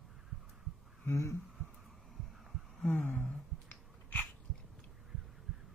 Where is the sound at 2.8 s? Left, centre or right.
Centre.